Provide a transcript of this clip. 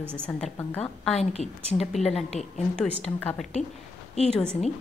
రోజు సందర్భంగా ఆయనకి చిన్నపిల్లలంటే ఎంతో ఇష్టం కాబట్టి ఈ రోజుని.